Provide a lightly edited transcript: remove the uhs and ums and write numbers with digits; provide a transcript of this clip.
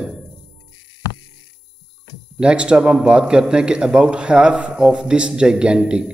Next अब हम बात करते हैं कि about half of this gigantic.